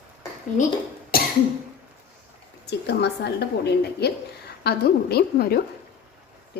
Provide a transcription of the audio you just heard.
ഇനി ചിക്കൻ മസാലയുടെ പൊടി ഉണ്ടെങ്കിൽ അതും കൂടിയും ഒരു.